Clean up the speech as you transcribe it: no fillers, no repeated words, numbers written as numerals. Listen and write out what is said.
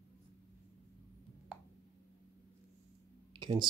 Can.